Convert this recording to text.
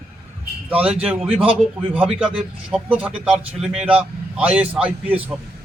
তাদের যে অভিভাবক অভিভাবিকাদের স্বপ্ন থাকে তার ছেলেমেয়েরা আইএস আইপিএস হবে।